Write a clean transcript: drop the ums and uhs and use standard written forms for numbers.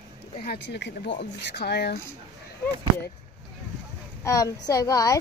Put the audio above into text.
I had to look at the bottom of this Kaya. That's good. So guys.